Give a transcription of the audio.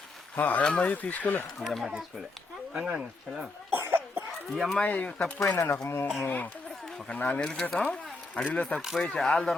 ఆ అమ్మాయి తీసుకోలే. ఈ అమ్మాయి తీసుకోలే. అంగా చలో. ఈ అమ్మాయి తప్పిపోయిందండి. ఒక 4 నెలల క్రితం అడవిలో తప్పిపోయి చాలా దూరం.